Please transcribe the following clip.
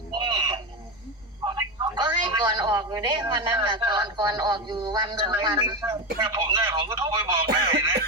ก็ให้ก่อนออกอยู่เด้วันนั้นน่ะก่อนออกอยู่วันสองวัน ถ้าผมได้ผมก็โทรไปบอกได้นะ